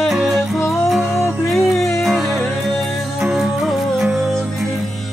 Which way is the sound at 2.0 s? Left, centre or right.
Centre.